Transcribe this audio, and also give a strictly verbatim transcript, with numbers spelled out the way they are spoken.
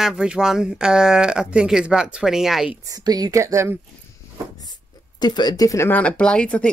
Average one, uh, I think it's about twenty-eight, but you get them different, different amount of blades. I think.